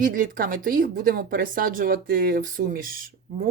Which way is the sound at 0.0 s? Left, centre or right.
Right.